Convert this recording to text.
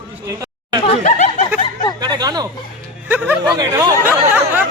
একটা গানও।